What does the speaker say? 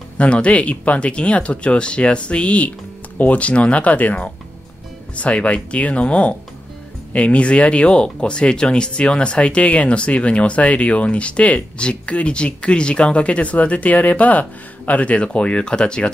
なので一般的には徒長しやすいお家の中での栽培っていうのも、水やりをこう成長に必要な最低限の水分に抑えるようにして、じっくりじっくり時間をかけて育ててやれば、ある程度こういう形が